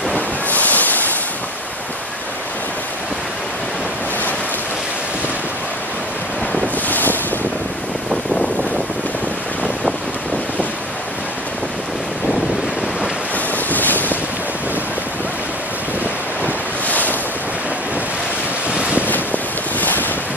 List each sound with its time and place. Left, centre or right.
0.1 s a sound: left
6.9 s ocean: left
13.7 s boat: left
16.8 s waves: left
18.7 s wind noise: right
19.0 s boat: left